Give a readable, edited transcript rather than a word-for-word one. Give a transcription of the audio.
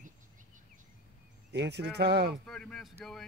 Inch at a time. 30 minutes ago.